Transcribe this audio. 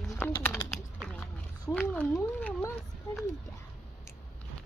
El día de hoy les traemos una nueva mascarilla.